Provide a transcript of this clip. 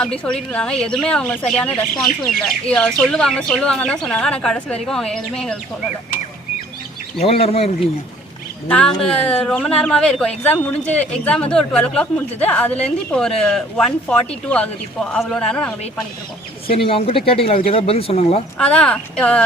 அப்படி சொல்லிட்டு இருந்தாங்க. எதுவுமே அவங்க சரியான ரெஸ்பான்ஸும் இல்லை. சொல்லுவாங்க சொல்லுவாங்கன்னு தான் சொன்னாங்க. ஆனால் கடைசி வரைக்கும் அவங்க எதுவுமே எங்களுக்கு சொல்லலை. எவ்வளோ நேரமாக இருக்கீங்க? நாங்கள் ரொம்ப நேரமாகவே இருக்கோம். எக்ஸாம் முடிஞ்சு, எக்ஸாம் வந்து ஒரு 12 ஓ கிளாக் முடிஞ்சுது. அதுலேருந்து இப்போ ஒரு 1:42 ஆகுது. இப்போ அவ்வளோ நேரம் நாங்கள் வெயிட் பண்ணிட்டு இருக்கோம். சரி, நீங்கள் அவங்ககிட்ட கேட்டீங்களா? அதுக்கு ஏதாவது பதில் சொன்னாங்களா? அதான்.